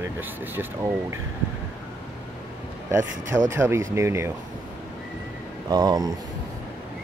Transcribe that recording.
It's just old. That's the Teletubbies Noo-Noo.